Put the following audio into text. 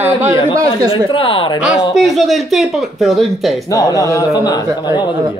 Ma Rimaschi entrare, no? Ha speso del tempo, te lo do in testa. No, no, fa male, vado via.